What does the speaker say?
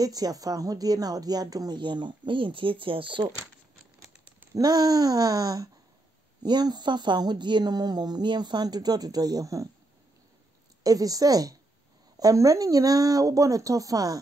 Ntiatia fahodie no a ɔde adom yɛn no, ma yɛntiatia so. Na yɛmfa fahodie no mu mmom na yɛmfa ndodɔdodɔ yɛn ho. Ɛfiri sɛ, mmerɛ no nyinaa wobɔ no tɔfa a.